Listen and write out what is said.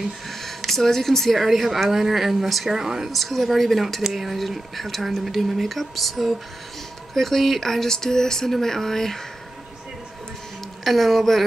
So as you can see, I already have eyeliner and mascara on. It's because I've already been out today and I didn't have time to do my makeup. So quickly, I just do this under my eye and then a little bit.